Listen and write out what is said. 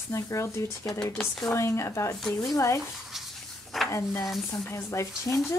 And a girl do together, just going about daily life, and then sometimes life changes.